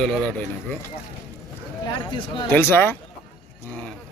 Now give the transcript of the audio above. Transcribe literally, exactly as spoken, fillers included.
తెలియదట నాకు. తెలుసా? ఆ.